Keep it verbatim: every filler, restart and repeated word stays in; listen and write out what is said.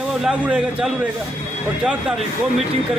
वो लागू रहेगा, चालू रहेगा। और चार तारीख को मीटिंग कर।